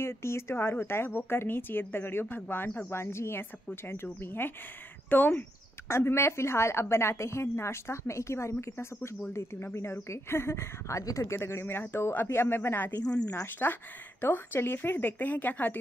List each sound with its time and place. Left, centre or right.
0.0 s a woman's voice: left